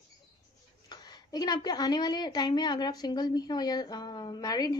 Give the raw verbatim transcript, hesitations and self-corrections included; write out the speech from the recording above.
लेकिन आपके आने वाले टाइम में अगर आप सिंगल भी हैं या मैरिड।